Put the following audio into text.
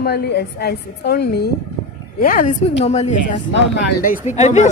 Normally as us, it's only, yeah, they speak normally as us. Normal, they speak normal.